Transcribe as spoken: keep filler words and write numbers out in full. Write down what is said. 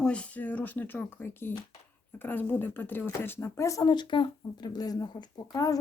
Ось рушничок, який якраз буде патріотична писаночка. Приблизно хоч покажу.